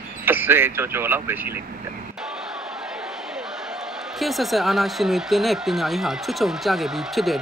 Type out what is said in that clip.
10ကျော်ကျော်လောက်ပဲရှိလိမ့်မယ်ဗျ။ ခေတ်အဆက်ဆက်အာဏာရှင်တွေသင်တဲ့ပညာရေးဟာချွတ်ခြုံကျခဲ့ပြီးဖြစ်တဲ့။